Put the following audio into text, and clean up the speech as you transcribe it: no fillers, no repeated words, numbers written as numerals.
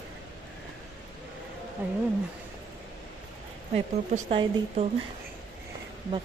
Ayun. May purpose tayo dito. Baka